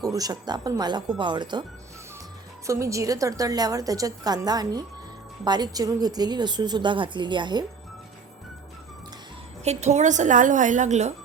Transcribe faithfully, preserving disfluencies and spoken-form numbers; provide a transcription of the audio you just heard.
करू शकता, पण मला खूप आवडतं. सो मी जिरं तडतडल्यावर त्याच्यात कांदा आणि बारीक चिरून घेतलेली लसूणसुद्धा घातलेली आहे. हे थोडंसं लाल व्हायला लागलं.